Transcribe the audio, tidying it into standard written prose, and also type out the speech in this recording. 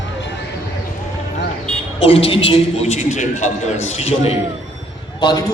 ঐতিহ্যের বৈচিত্র্যের ভাবনার সৃজনে পালিত।